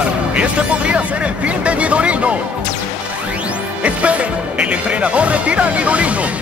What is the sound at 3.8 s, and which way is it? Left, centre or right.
Speech, right.